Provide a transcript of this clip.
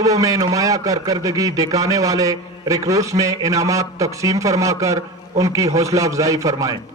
में नुमाया कारकर्दगी दिखाने वाले रिक्रूट्स में इनामात तकसीम फरमाकर उनकी हौसला अफजाई फरमाएं।